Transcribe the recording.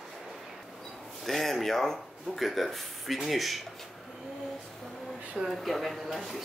Damn, Young, look at that finish. Sure, get vandalized.